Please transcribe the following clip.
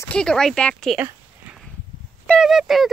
Kick it right back to you.